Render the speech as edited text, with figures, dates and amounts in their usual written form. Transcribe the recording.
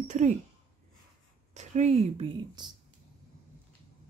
3. 3 beads.